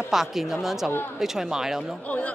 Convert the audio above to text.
100件咁樣就拎出去賣啦咁咯。